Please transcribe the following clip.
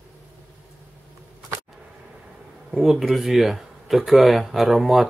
Вот, друзья, такая ароматная.